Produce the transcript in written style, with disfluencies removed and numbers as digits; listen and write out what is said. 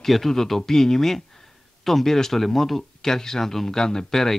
Και τούτο το ποίνιμι τον πήρε στο λαιμό του και άρχισε να τον κάνουν πέρα.